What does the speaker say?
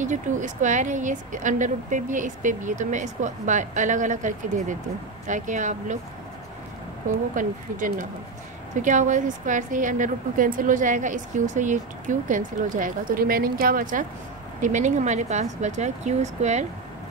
ये जो 2 स्क्वायर है ये अंडर रूट पे भी है, इस पे भी है, तो मैं इसको अलग अलग करके दे देती हूँ ताकि आप लोग को वो कन्फ्यूजन ना हो। तो क्या होगा, इस स्क्वायर से ये under root 2 cancel हो जाएगा, इस क्यू से ये क्यू कैंसिल हो जाएगा, तो रिमेनिंग क्या बचा, रिमेनिंग हमारे पास बचा क्यू स्क्वायर।